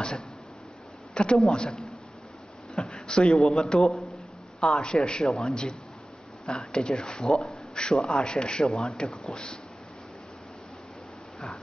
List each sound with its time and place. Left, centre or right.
1.1 s a man's voice: left
2.8 s a sound: left
3.1 s a man's voice: left